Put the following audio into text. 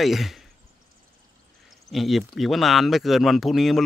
อีกไม่นานไม่เกินวันพรุ่งนี้